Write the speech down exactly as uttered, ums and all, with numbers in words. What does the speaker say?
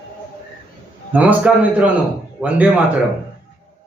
नमस्कार मित्रांनो, वंदे मातरम.